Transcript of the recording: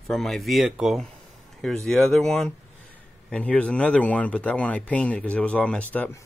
from my vehicle. Here's the other one, and here's another one, but that one I painted because it was all messed up.